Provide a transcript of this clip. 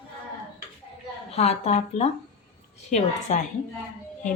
हा आता आपला शेवटचा आहे. हे.